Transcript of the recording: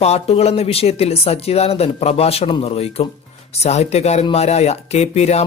പാട്ടുകളെന്ന വിഷയത്തിൽ സച്ചിദാനന്ദൻ പ്രഭാഷണം നിർവഹിക്കും. സാഹിത്യകാരന്മാരായ KP.